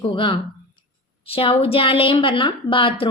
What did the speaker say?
ശൗചാലയം പറഞ്ഞാൽ ബാത്റൂം.